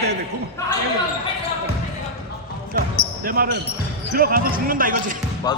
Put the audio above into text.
내 말은 들어가서 죽는다 이거지.